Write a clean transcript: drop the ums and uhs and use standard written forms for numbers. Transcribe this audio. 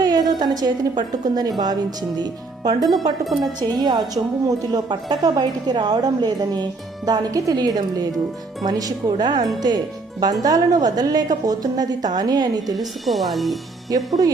ఏదో తన చేతిని పట్టుకుందని భావించింది. పండును పట్టుకున్న చెయ్యి ఆ చెంబు మూతిలో పట్టక బయటికి రావడం లేదని దానికి తెలియడం లేదు. మనిషి కూడా అంతే. బంధాలను వదలలేకపోతున్నది తానే అని తెలుసుకోవాలి. ఎప్పుడు.